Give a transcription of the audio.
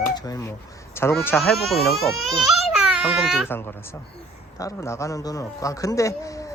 저희 뭐 자동차 할부금 이런 거 없고 현금 주고 산 거라서 따로 나가는 돈은 없고. 아, 근데.